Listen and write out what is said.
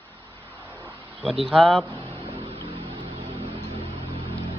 สวัสดีครับ